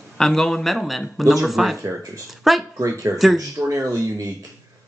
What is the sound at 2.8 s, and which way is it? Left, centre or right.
Speech, right.